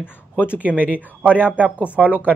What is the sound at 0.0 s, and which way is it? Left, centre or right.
Speech, left.